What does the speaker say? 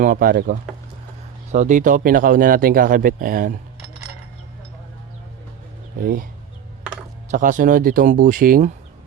Mga pare ko. So dito pinakauna natin kakabit. Ayan. Okay. Tsaka sunod itong bushing.